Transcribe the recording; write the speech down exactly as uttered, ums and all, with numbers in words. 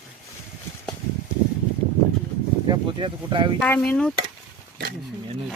त्या पुत्र्यात कुठं आहे? काय मेनू? मेनू.